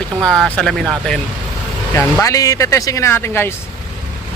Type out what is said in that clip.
Yung salamin natin. Yan. Bali, tetestingin na natin, guys.